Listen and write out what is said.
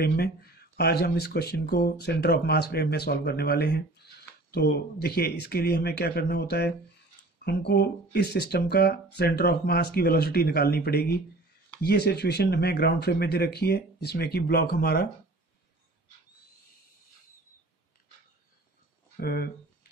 में। आज हम इस क्वेश्चन को centre of mass frame में सॉल्व करने वाले हैं। तो देखिए, इसके लिए हमें क्या करना होता है, हमको इस सिस्टम का centre of mass की वेलोसिटी निकालनी पड़ेगी। ये सिचुएशन हमें ग्राउंड फ्रेम में दे रखी है, जिसमें कि ब्लॉक हमारा।